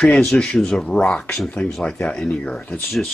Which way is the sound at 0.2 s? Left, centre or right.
Centre.